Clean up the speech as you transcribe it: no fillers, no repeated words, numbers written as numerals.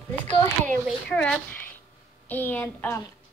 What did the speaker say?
Let's go ahead and wake her up and